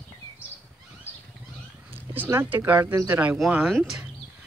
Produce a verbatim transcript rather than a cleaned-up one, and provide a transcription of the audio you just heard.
It's not the garden that I want.